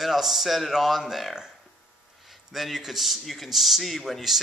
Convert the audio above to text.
Then I'll set it on there. Then you can see when you set